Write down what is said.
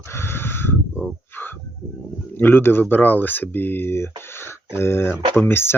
Люди вибирали собі по місцям.